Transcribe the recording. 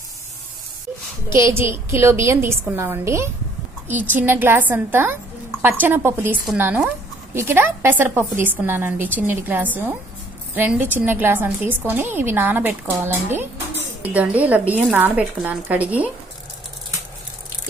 KG kilo బియ్యం తీసుకున్నామండి. ఈ చిన్న గ్లాస్ అంతా పచ్చెనపప్పు తీసుకున్నాను. ఇక్కడ పెసరపప్పు తీసుకున్నానండి, చిన్నది గ్లాసు. రెండు చిన్న గ్లాస్ అని తీసుకొని ఇవి నానబెట్టుకోవాలండి. ఇదండి, ఇలా బియ్యం నానబెట్టుకున్నాను కడిగి.